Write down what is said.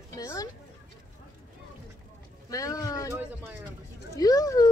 Moon? Moon. Yoo-hoo.